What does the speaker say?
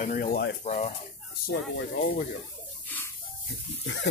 In real life, bro. Soy boys all over here.